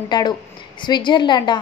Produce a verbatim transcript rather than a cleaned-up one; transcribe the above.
ఉంటాడు. స్విట్జర్లాండా?